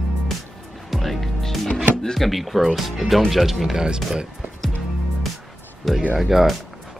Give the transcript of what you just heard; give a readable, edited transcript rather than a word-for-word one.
Like, jeez, this is gonna be gross, but don't judge me, guys. But like, I got